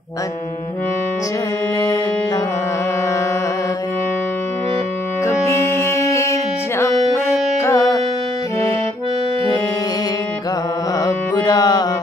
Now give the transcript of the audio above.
अंचल लाए। कबीर जम का ठेंगा बुरा।